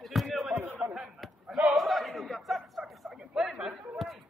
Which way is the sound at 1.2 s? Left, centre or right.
Centre.